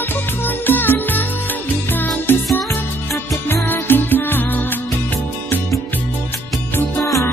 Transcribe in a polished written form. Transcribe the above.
ทุกคนบ้านนาอยู่ตามภาษาขับจากนากินข้าว ทุกบ้าน